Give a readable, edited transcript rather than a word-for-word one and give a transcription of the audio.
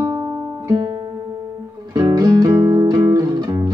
(no speech)